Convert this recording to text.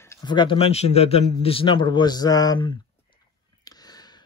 I forgot to mention that this number was